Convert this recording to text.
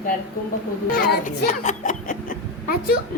കിടക്കുമ്പോ കൊതു. അച്ചു.